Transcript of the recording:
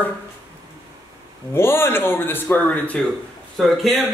1 over the square root of 2. So it can't